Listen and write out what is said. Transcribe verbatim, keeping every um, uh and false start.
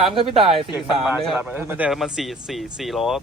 ามครับพี่ต่ายสี่สามนะครับ มันแต่มันสี่สี่สี่ล้อ